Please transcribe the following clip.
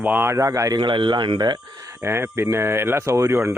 വാഴ കാര്യങ്ങളെല്ലാം ഉണ്ട്. പിന്നെ എല്ലാ സൗകര്യവും ഉണ്ട്.